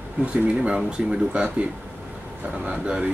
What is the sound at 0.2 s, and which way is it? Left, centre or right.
Speech, right.